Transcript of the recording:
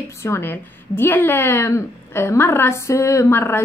Exceptionnel ديال مرة ce، مرة.